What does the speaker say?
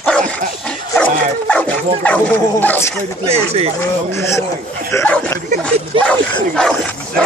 All right. Now walk straight into the box.